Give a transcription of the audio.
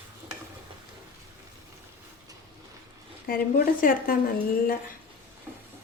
കരിമ്പൂടെ ചേർത്താൽ നല്ല